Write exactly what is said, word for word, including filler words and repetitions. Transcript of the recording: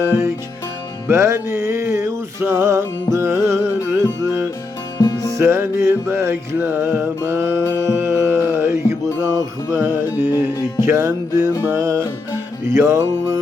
Beni usandırdı. Seni beklemek, bırak beni kendime yalnız.